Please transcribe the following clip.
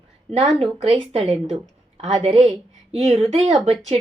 ನಾನು ಕ್ರೈಸ್ತಳೆಂದು. ಆದರೆ ಈ ಹೃದಯ.